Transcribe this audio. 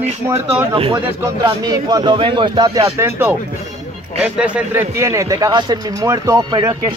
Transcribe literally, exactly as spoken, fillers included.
Mis muertos, no puedes contra mí, cuando vengo estate atento. Este se entretiene, te cagas en mis muertos, pero es que